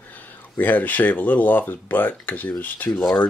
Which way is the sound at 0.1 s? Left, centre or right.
Left.